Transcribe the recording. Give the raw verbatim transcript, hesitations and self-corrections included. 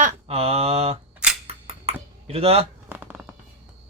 아, 이러다.